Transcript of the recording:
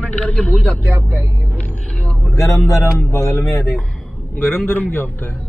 करके भूल जाते हैं आप क्या है। गरम दरम बगल में है देख। गरम दरम क्या होता है?